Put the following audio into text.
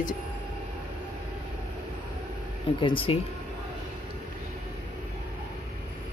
You can see.